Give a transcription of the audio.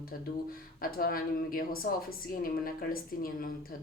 ಅಥವಾ ನಿಮಗೆ ಹೊಸ ಆಫೀಸ್ಗೆ ನಿಮ್ಮನ್ನು ಕಳಿಸ್ತೀನಿ ಅನ್ನುವಂಥದ್ದು.